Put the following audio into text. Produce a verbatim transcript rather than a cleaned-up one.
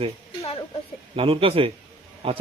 নানুর কাছে। নানুর কাছে। আচ্ছা।